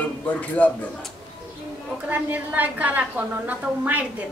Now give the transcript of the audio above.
बड़ खिलाफ भेल। ओकरा निर्णय करा कोनो न तऽ ओ मारि देत।